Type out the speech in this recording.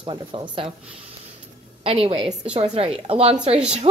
Wonderful. So anyways, short story, a long story short.